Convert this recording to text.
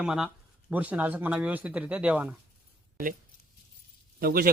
म्हणा, बुरशीनाशक म्हणा, व्यवस्थितरित्या देवाना. बघू.